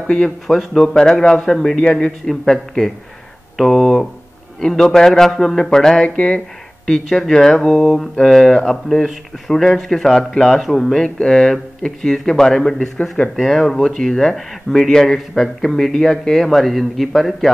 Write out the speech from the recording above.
आपके ये फर्स्ट दो पैराग्राफ्स है media and its impact के। तो इन दो पैराग्राफ्स में हमने पढ़ा है कि टीचर जो है वो अपने स्टूडेंट्स के साथ क्लासरूम में एक चीज़ के बारे में डिस्कस करते हैं और वो चीज़ है media and its impact के मीडिया के हमारी ज़िंदगी पर क्या।